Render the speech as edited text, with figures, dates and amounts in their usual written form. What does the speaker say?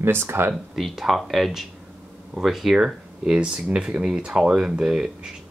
Miscut. The top edge over here is significantly taller than the